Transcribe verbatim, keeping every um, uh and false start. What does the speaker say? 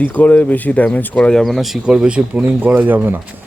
শিকড়ে বেশি ড্যামেজ করা যাবে না, শিকড় বেশি প্রুনিং করা যাবে না।